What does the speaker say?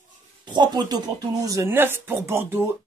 3 poteaux pour Toulouse, 9 pour Bordeaux.